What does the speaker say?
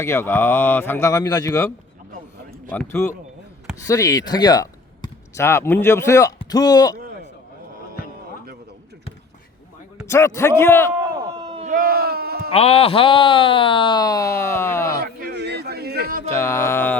타격. 아, 상당합니다 지금. 1, 2, 3 타격. 자, 문제 없어요. 2. 자, 타격. 아하. 자.